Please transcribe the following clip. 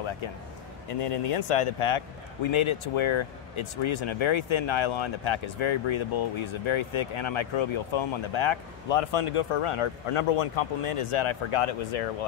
Back in. And then in the inside of the pack, we made it to where we're using a very thin nylon. The pack is very breathable. We use a very thick antimicrobial foam on the back. A lot of fun to go for a run. Our number one compliment is that I forgot it was there while